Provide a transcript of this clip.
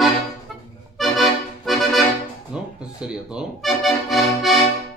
¿No? Eso sería todo.